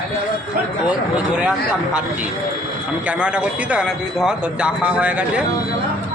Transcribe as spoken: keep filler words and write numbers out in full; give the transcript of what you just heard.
ও ও ধরে আসছে, আমি খাচ্ছি। আমি ক্যামেরাটা করছি তো, তুই ধর, তোর চা খাওয়া হয়ে গেছে।